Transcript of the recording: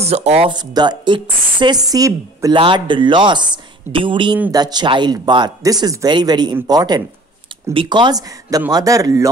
Of the excessive blood loss during the childbirth. This is very, very important because the mother